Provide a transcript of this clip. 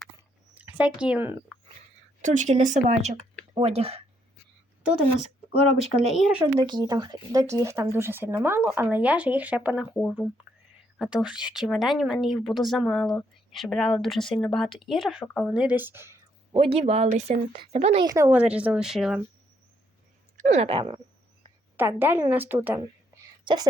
Всякі штучки для собачок, одяг. Тут у нас коробочка для іграшок, доки їх там дуже сильно мало, але я ж їх ще понахожу. А то ж в чемодані в мене їх було замало. Я ж брала дуже сильно багато іграшок, а вони десь одівалися. Напевно, їх на озері залишила. Ну, напевно. Так, далі у нас тут це все.